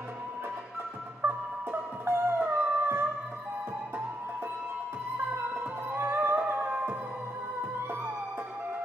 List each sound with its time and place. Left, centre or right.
1.2 s music: right
5.1 s music: right